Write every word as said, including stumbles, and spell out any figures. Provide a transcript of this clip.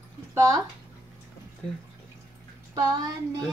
Ba. Banana.